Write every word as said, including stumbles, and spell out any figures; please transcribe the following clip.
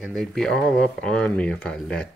And they'd be all up on me if I let